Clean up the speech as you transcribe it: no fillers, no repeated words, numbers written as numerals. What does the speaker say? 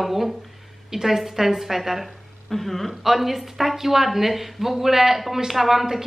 I to jest ten sweter. On jest taki ładny. W ogóle pomyślałam, taki